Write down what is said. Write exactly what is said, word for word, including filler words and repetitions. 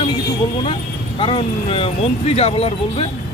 আমি কিছু বলবো না, কারণ আহ, মন্ত্রী যা বলার বলবে।